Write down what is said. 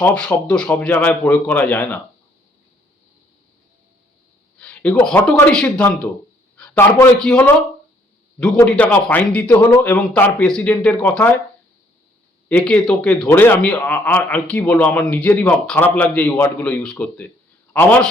সব শব্দ সব জায়গায় প্রয়োগ করা যায় না। এগুলো হঠকারী সিদ্ধান্ত। তারপরে কি হলো? 2 কোটি টাকা ফাইন দিতে হলো এবং তার প্রেসিডেন্টের কথায় একে তোকে ধরে, আমি আর কি বলবো, আমার নিজেরই খারাপ লাগছে এই ওয়ার্ডগুলো ইউজ করতে। আবার।